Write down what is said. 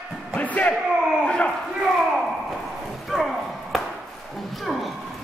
Reset!